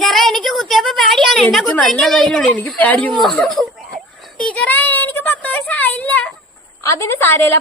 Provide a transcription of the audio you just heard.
ടീച്ചറെ, എനിക്ക് കുത്തിയപ്പോ പേടിയാണ്. എനിക്ക് നല്ല ധൈര്യമുണ്ട്, എനിക്ക് പേടിയൊന്നുമില്ല. ടീച്ചറെ, എനിക്ക് 10 വയസ്സായില്ല. അതിന് സാരമില്ല.